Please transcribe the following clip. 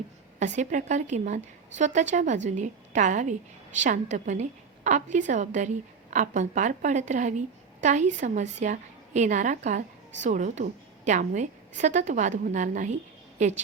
असे प्रकार किमान स्वतःच्या बाजूने टाळावे. शांतपणे आपली जबाबदारी आपण पार पाडत राहावी. काही समस्या येणारा काळ सोडवतो, त्यामुळे सतत वाद होणार नाही याची.